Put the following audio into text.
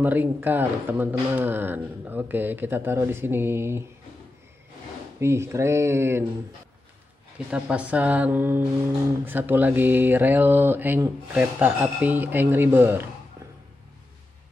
Meringkar teman-teman. Oke, kita taruh di sini. Wih, keren. Kita pasang satu lagi rel kereta api Angry Bird.